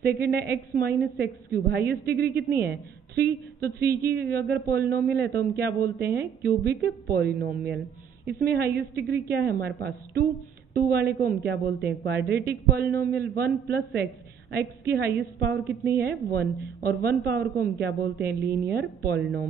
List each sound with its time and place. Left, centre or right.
0.0 s speech: right
14.5 s speech: right